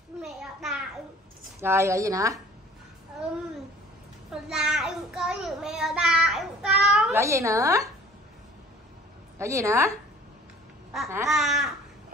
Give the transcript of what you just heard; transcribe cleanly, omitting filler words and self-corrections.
Mẹ đại. Rồi, gọi gì nữa? Đại có những mẹ đại con. Gọi gì nữa? Gọi gì nữa? Hả?